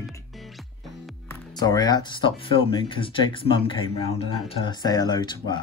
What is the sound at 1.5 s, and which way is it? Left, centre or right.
Speech, centre.